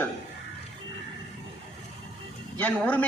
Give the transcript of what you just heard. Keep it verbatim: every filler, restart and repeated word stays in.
என் உரிமை.